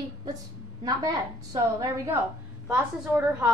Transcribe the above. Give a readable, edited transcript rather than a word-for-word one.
That's not bad. So there we go. Boss's Order.